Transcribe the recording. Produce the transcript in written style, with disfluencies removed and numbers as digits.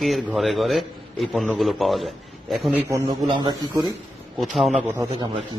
ঘরে ঘরে এই পণ্যগুলো পাওয়া যায়। এখন এই পণ্যগুলো আমরা কি করি, কোথাও না কোথাও থেকে আমরা কিনে।